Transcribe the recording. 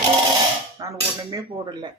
நான் ஒன்றுமே போடலை.